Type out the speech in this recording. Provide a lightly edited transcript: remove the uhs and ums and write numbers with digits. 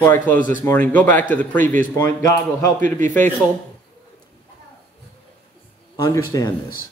Before I close this morning, go back to the previous point. God will help you to be faithful. Understand this.